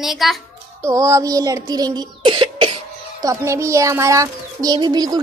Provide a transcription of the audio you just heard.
का। तो अब ये लड़ती रहेंगी। तो अपने भी ये हमारा ये भी बिल्कुल।